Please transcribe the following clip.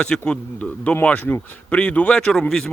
Пасіку домашню, приїду вечором, візьму.